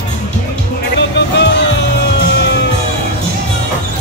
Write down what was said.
Go, go, go!